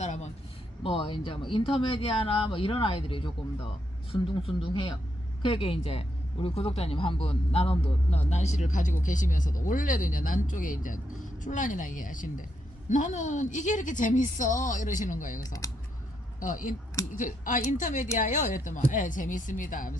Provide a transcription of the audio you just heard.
사람은 뭐 이제 뭐 인터메디아나 뭐 이런 아이들이 조금 더 순둥순둥해요. 그게 이제 우리 구독자님 한 분 난원도 난시를 가지고 계시면서도 원래도 이제 난 쪽에 이제 춘란이나 이게 하신데 나는 이게 이렇게 재밌어 이러시는 거예요. 그래서 인터메디아요 이랬더니 예, 재밌습니다.